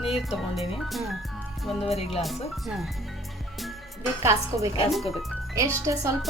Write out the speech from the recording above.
ನೀರು ತೊಗೊಂಡೀನಿ, 1.5 ಗ್ಲಾಸ್. ಇದು ಕಾಸ್ಕೋಬೇಕು. ಕಾಸ್ಕೋಬೇಕು. ಎಷ್ಟು ಸ್ವಲ್ಪ?